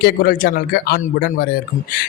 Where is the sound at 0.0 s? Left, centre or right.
Left.